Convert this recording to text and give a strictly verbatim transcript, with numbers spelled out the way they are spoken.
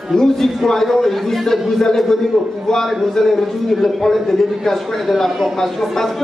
Nous y croyons et vous, vous allez venir au pouvoir et vous allez résoudre le problème de l'éducation et de la formation parce que.